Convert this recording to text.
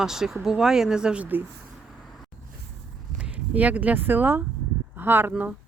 Наших буває не завжди. Як для села гарно.